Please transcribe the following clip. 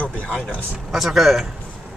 Behind us. That's okay.